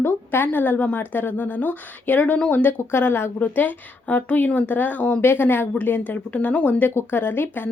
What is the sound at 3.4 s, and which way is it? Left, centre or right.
A woman's voice, left.